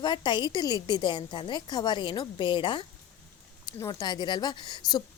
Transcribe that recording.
Tight lid ಇದೆ ಅಂತಂದರೆ cover ಏನು ಬೇಡ. ನೋಡ್ತಾ ಇದ್ದೀರಲ್ವ?